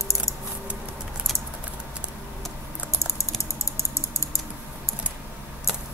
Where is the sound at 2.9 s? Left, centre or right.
Left.